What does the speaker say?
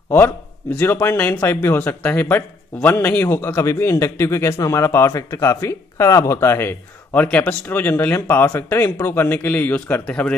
और 0.95 भी हो सकता है, बट 1 नहीं होगा कभी भी। इंडक्टिव के केस में हमारा पावर फैक्टर काफ़ी खराब होता है और कैपेसिटर को जनरली हम power factor improve करने के लिए यूज़ करते हैं। अब।